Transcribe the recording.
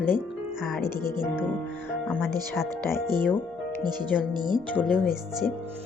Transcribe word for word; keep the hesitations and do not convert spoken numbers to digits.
আর এদিকে কিন্তু আমাদের সাতটা এও নিশি জল নিয়ে চলেও এসছে।